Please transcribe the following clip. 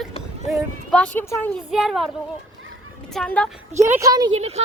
Başka bir tane gizli yer vardı. O bir tane daha yemekhane.